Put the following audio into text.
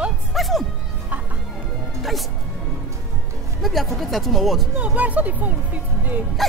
My phone. Guys, maybe I forget that home or what? No, but I saw the phone with you today.